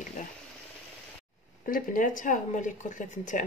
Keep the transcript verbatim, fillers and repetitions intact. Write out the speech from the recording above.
الله. البنات ها هما les côtelettes نتاعنا.